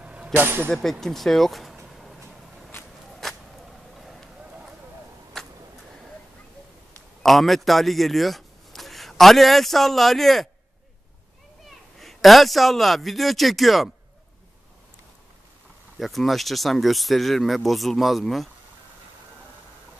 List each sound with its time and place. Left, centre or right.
0.0 s a sound: centre
0.3 s speech: right
1.0 s speech: centre
3.1 s whip: centre
5.4 s a sound: centre
7.2 s speech: centre
12.0 s speech: centre
16.0 s speech: centre